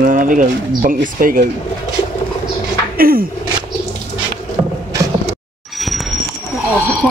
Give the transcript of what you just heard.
Bang ispay ka.